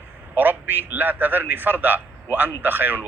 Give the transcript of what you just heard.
রব্বি লা তাযারনি ফারদা ওয়া আনতা খায়রুল।